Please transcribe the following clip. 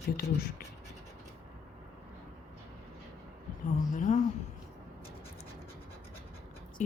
Pietruszki. Dobra.